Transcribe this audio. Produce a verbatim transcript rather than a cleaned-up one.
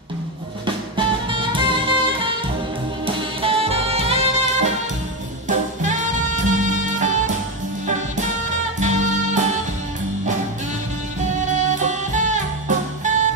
(no speech)